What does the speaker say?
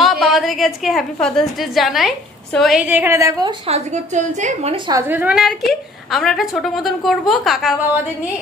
বাবাদেরকে আজকে happy father's day জানাই। So এই যে এখানে দেখো সাজগোজ চলছে, মানে সাজগোজ মানে আর কি আমরা একটা ছোট মতন করব কাকা বাবাদের নিয়ে।